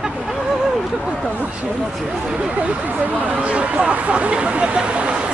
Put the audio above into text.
Look at the dog.